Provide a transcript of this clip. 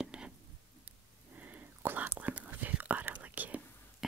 Kulaklığını hafif arala ki.